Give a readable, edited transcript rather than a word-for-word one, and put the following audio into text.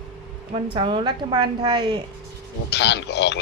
วันเสาร์รัฐบาลไทย อังคารก็ออก